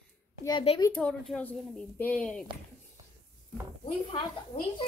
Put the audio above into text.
Yeah, baby Turtle Trail's gonna be big. We've.